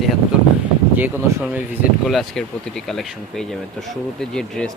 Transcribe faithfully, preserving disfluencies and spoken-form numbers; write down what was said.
তিয়াত্তর। যে কোনো শোরুমে ভিজিট করলে আজকের প্রতিটি কালেকশন পেয়ে যাবেন। তো শুরুতে যে ড্রেস।